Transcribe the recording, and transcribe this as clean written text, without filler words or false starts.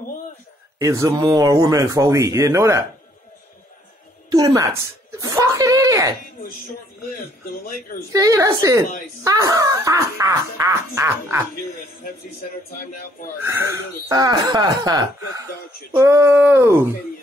It's more women for we. You didn't know that? Do the maths. Fucking idiot. Yeah, that's it. Oh.